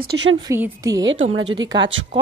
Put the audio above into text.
registration ফিজ দিয়ে তোমরা যদি কাজ